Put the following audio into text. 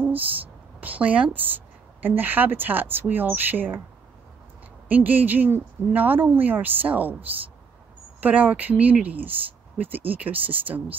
Plants, and the habitats we all share, engaging not only ourselves, but our communities with the ecosystems.